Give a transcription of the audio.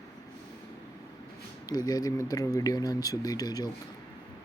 વિદ્યાર્થી મિત્રો, વિડીયોના અંત સુધી જોજો.